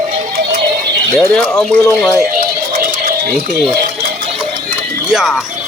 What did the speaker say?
เดี๋ยวเดี๋ยวเอามือลงหน่อย นี่ ย่า